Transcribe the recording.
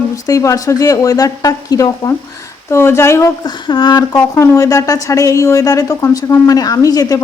বুঝতেই পারছো যে ওয়েদারটা কীরকম। তো যাই হোক, আর কখন ওয়েদারটা ছাড়ে, এই ওয়েদারে তো কমসে কম মানে আমি যেতে।